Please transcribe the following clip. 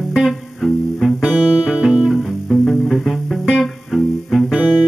(no speech)